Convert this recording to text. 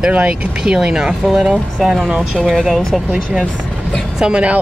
They're like peeling off a little, so I don't know if she'll wear those. Hopefully she has someone else.